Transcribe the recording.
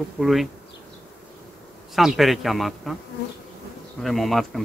Grupului. S-a împerechea matca. Avem o matcă.